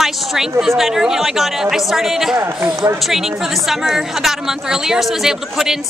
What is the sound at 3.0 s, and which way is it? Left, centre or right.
A woman's voice, centre.